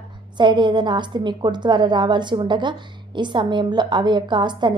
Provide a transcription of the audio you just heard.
Side ఏదైనా ఆస్తి మీ court ద్వారా రావాల్సి ఉండగా ఈ సమయంలో అవి యొక్క ఆస్తి.